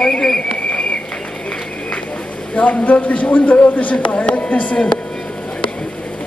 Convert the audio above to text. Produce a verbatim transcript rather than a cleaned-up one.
Freunde, wir haben wirklich unterirdische Verhältnisse.